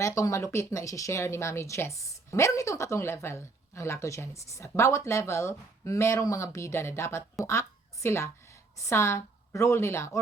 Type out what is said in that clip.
Itong malupit na isi-share ni Mami Jess. Meron itong tatlong level ang lactogenesis. At bawat level, merong mga bida na dapat muak sila sa role nila.